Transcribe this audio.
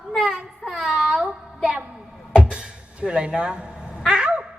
นางสาวแดม ชื่ออะไรนะ เอ้า